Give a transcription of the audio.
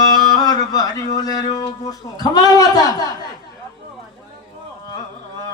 બારીઓ લેર્યો ગોસો. ખમા માતા.